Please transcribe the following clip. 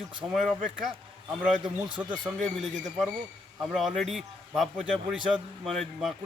সময়ের অপেক্ষা, আমরা হয়তো মূল স্রোতের সঙ্গে মিলে যেতে পারবো। আমরা অলরেডি ভাব প্রচার পরিষদ মানে বাঁকুড়া।